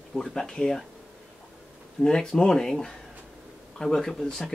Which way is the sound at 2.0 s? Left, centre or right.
Centre.